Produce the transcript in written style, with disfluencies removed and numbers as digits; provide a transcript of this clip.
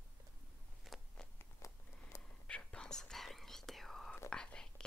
Je pense faire une vidéo avec.